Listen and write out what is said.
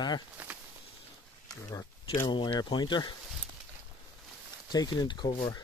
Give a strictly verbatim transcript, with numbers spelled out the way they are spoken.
Your German wire pointer. Take it into cover.